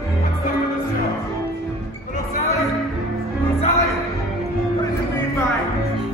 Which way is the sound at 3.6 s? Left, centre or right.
Centre.